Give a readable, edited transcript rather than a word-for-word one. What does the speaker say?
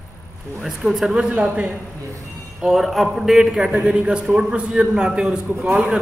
तो SQL server चलाते हैं और अपडेट कैटेगरी का स्टोर्ड प्रोसीजर बनाते हैं और इसको कॉल।